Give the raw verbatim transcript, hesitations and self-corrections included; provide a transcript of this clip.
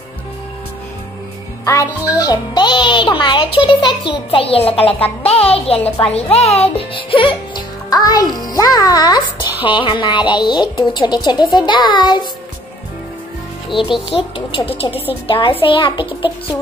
और ये है बेड, हमारा छोटा सा क्यूट सा येलो कलर का bed, yellow poly bed. और लास्ट है हमारा ये टू छोटे छोटे से डॉल्स। ये देखिए टू छोटे छोटे से डॉल्स है यहाँ पे, कितने क्यूट।